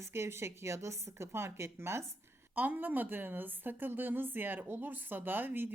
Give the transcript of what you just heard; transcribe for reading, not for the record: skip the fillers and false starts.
Gevşek ya da sıkı fark etmez. Anlamadığınız, takıldığınız yer olursa da video